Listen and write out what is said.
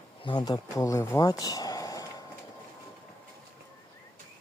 Надо поливати.